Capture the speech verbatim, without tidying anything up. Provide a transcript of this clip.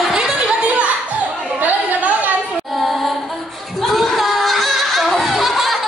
Itu tiba-tiba. Kalian tidak tahu kan? Bukan.